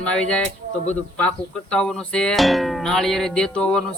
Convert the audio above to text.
આવી જાય તો બધું પાકું કરતા આવવાનું છે, નાળિયેરે દેતો આવવાનું.